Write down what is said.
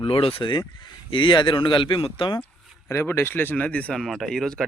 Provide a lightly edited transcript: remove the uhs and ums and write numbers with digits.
Load వస్తుంది. ఇది అది రెండు కలిపి మొత్తం రేపు డెస్టినేషన్ అనేది తీస్తాను అనమాట. ఈరోజు.